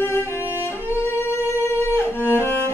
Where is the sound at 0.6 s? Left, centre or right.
Left.